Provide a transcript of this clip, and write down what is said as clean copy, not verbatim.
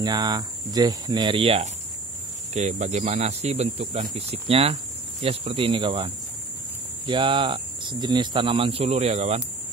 Zehneria. Oke, bagaimana sih bentuk dan fisiknya? Ya seperti ini kawan. Dia sejenis tanaman sulur ya kawan.